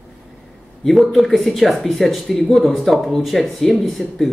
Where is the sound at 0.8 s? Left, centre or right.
Centre.